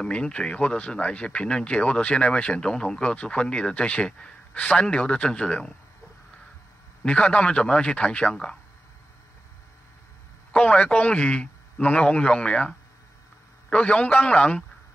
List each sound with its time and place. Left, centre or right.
0.0 s speech: centre
7.0 s speech: centre
10.5 s a man's voice: centre